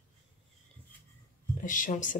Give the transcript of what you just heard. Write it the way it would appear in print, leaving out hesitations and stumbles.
الشمس.